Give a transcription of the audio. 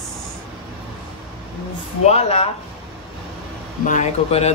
Voila, my coconut.